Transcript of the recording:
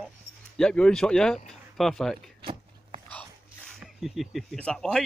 Yep, you're in shot, yep. Perfect. Is that white?